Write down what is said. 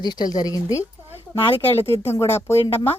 ప్రతిష్టలు జరిగింది. నారికేళ్ల తీర్థం కూడా పోయిండమ్మా.